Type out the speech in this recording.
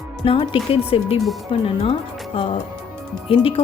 நான் டிக்கெட்ஸ் எப்படி புக் பண்ணேன்னா, இண்டிகோ.